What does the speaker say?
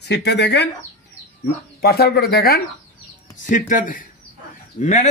সিটটা দেখেন, পাতাল করে দেখান সিটটা।